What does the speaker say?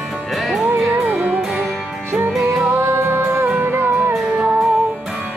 And you shook me all night long.